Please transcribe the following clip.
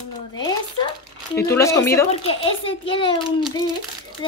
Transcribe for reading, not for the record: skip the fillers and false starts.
Uno de eso. ¿Y tú lo has comido? Porque ese tiene un Bild.